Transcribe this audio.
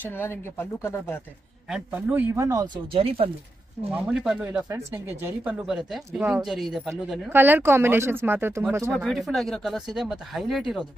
ಎಲ್ಲ ನಿಮಗೆ ಪಲ್ಲು ಕಲರ್ ಬರುತ್ತೆ. And pallu even also ಜರಿ ಪಲ್ಲು, ಮಾಮೂಲಿ ಪಲ್ಲು ಇಲ್ಲ ಫ್ರೆಂಡ್ಸ್, ನಿಮಗೆ ಜರಿ ಪಲ್ಲು ಬರುತ್ತೆ. ವೀವಿಂಗ್ ಜರಿ ಇದೆ ಪಲ್ಲುದಲ್ಲಿ. ಕಲರ್ ಕಾಂಬಿನೇಷನ್ಸ್ ಮಾತ್ರ ತುಂಬಾ ತುಂಬಾ ಬ್ಯೂಟಿಫುಲ್ ಆಗಿರೋ ಕಲರ್ಸ್ ಇದೆ ಮತ್ತೆ ಹೈಲೈಟ್ ಇರೋದು.